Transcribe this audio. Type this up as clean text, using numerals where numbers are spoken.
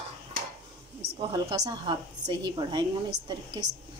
इसको हल्का सा हाथ से ही बढ़ाएंगे हम इस तरीके से।